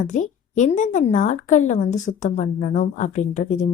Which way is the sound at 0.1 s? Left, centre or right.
Left.